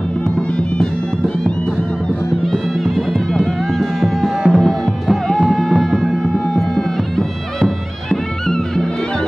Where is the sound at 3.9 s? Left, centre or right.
Centre.